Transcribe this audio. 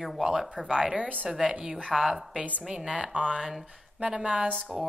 Your wallet provider so that you have base mainnet on MetaMask.